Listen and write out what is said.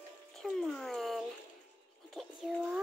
Come on. I get you.